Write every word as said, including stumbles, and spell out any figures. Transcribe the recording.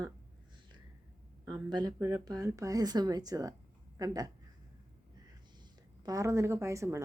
അമ്പലപ്പുഴ പാൽ പായസം വെച്ചതാണ് കണ്ട. പാറ, നിനക്ക് പായസം വേണോ?